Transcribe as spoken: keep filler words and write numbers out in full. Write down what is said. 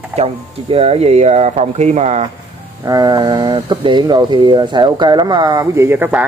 Trồng cái gì phòng khi mà à, cúp điện rồi thì xài ok lắm à, quý vị và các bạn.